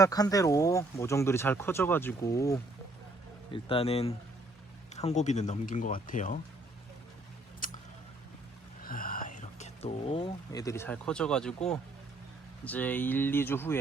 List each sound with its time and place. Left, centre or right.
0.0 s speech: centre; by 6.4 s left
8.8 s speech: left; by 13.7 s centre